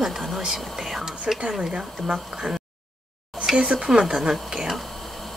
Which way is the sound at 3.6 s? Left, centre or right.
Centre.